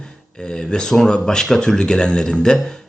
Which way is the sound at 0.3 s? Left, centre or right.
Centre.